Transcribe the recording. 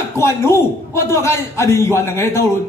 县府，我拄仔佮阿明议员两个讨论。